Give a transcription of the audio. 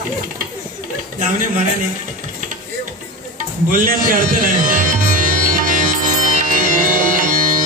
जावणे मनाने बोलण्याचे अर्थ नाही.